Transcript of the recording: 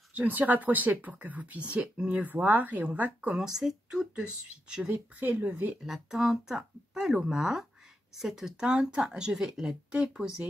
Je me suis rapprochée pour que vous puissiez mieux voir et on va commencer tout de suite. Je vais prélever la teinte Paloma. Cette teinte, je vais la déposer.